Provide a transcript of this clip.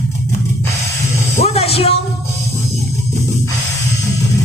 舞台上。